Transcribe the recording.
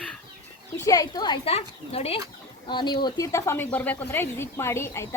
ಖುಷಿ ಆಯಿತು, ಆಯಿತಾ? ನೋಡಿ, ನೀವು ತೀರ್ಥ ಫಾರ್ಮಿಗೆ ಬರಬೇಕು ಅಂದರೆ ವಿಸಿಟ್ ಮಾಡಿ, ಆಯಿತಾ?